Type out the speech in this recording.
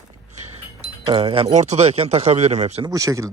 Yani ortadayken takabilirim hepsini. Bu şekilde.